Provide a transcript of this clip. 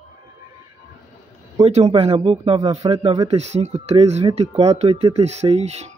81 Pernambuco, 9 na frente, 95, 13, 24, 86.